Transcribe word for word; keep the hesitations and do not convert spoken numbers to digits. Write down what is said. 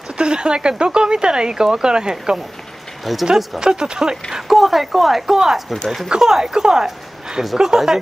ちょっとなんかどこ見たらいいか分からへんかも。大丈夫ですか？ちょっと田中、怖い怖い怖い。これ大丈夫ですか？怖い怖い。これちょっと大丈夫。